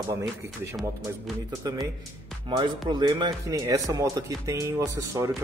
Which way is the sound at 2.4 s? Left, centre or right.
Centre.